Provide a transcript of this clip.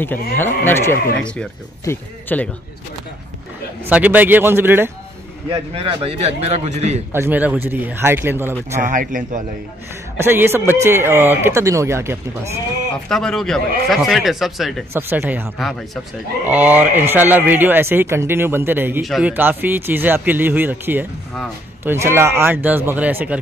नहीं करेंगे, है ना, नेक्स्ट ईयर के। नेक्स्ट ईयर के। ठीक है, चलेगा। साकिब भाई, ये कौन सी ब्रीड है? ये अजमेरा है भाई, ये भी अजमेरा गुजरी है। अजमेरा गुजरी है, हाइट लेंथ वाला बच्चा है। हाइट लेंथ वाला है। अच्छा, ये सब बच्चे कितना दिन हो गया आके अपने पास? हफ्ता भर हो गया भाई। सब सेट है, सब सेट है, सब सेट है यहाँ पे। हाँ भाई, सब सेट है। और इंशाल्लाह वीडियो ऐसे ही कंटिन्यू बनते रहेगी क्योंकि काफ़ी चीज़ें आपकी ली हुई रखी है। हाँ, तो इंशाल्लाह 8-10 बकरे ऐसे कर।